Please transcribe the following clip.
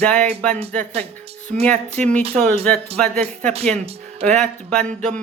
Dalej będę tak śmiać mi to za 25 lat będą.